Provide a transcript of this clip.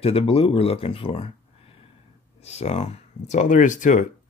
To the blue we're looking for. So that's all there is to it.